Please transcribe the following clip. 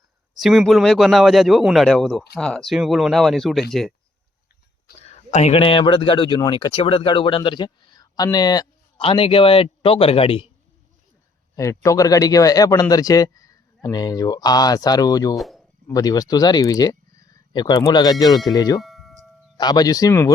Swimming પુલમાં એકવાર નાવા જાજો ઉનાળે આવો તો. હા, સ્વિમિંગ પુલમાં નાવાની છૂટ જ છે. અહીં ઘણે બળદગાડું જૂનવાણી કચ્છી બળદગાડું પણ અંદર છે અને આને કહેવાય ટોકર ગાડી, એ ટોકર ગાડી કહેવાય, એ પણ અંદર છે. અને જો આ સારું, જો બધી વસ્તુ સારી એવી છે, એકવાર મુલાકાત જરૂરથી લેજો. આ બાજુ સ્વિમિંગ.